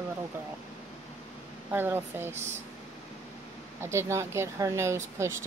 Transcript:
Little girl. Her little face. I did not get her nose pushed.